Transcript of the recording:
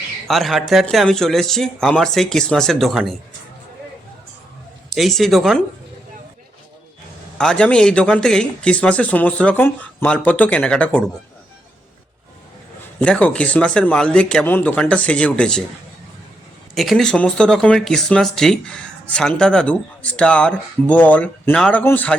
আর হাঁটতে হাঁটতে আমি চলে এসেছি আমার সেই ক্রিসমাসের দোকানে। এই সেই দোকান। আজ আমি এই দোকান থেকেই ক্রিসমাসের সমস্ত রকম মালপত্র কেনাকাটা করব। দেখো ক্রিসমাসের মাল দিয়ে কেমন দোকানটা সেজে উঠেছে। এখানে সমস্ত রকমের ক্রিসমাস ট্রি, সান্তা দাদু, স্টার, বল, নানা রকম।